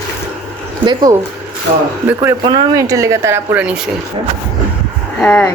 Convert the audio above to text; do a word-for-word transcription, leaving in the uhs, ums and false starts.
বেকু বেকুরে পনেরো মিনিটের লেগে তারা পুরো নিছে। হ্যাঁ।